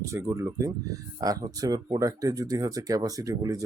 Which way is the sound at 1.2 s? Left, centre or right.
Right.